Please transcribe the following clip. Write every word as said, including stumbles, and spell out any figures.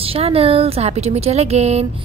Channel. So happy to meet you all again.